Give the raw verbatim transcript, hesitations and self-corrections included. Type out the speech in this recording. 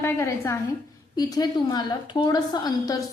काय करायचं आहे, इथे तुम्हाला थोडंसं अंतर.